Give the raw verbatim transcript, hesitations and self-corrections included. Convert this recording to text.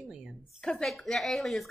Aliens. Because they, they're aliens.